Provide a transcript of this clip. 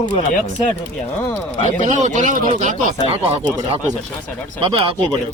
61 રૂપિયા, હા. ચલાવો, ચલાવો, થોડુંક હાંકો. હાંકો, હાંકવું પડે, હાંકવું પડે. બાબા, હાંકવું પડે.